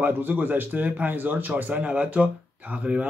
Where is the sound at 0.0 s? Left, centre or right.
Right.